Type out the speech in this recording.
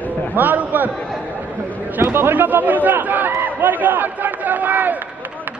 मार ऊपर। वर्गा बाबू वर्गा।